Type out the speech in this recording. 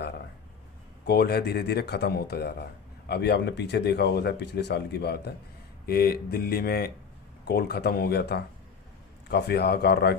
रहा है। कोल है धीरे धीरे ख़त्म होता जा रहा है। अभी आपने पीछे देखा होगा, शायद पिछले साल की बात है कि दिल्ली में कोल ख़त्म हो गया था, काफ़ी हाहाकार रहा।